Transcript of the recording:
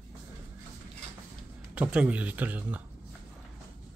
쪽쪽이 어디 떨어졌나?